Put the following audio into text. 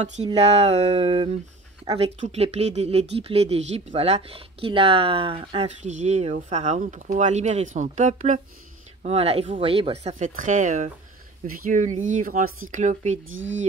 Il a, avec toutes les plaies, les 10 plaies d'Égypte, voilà, qu'il a infligé au pharaon pour pouvoir libérer son peuple. Voilà, et vous voyez, bon, ça fait très vieux livre, encyclopédie.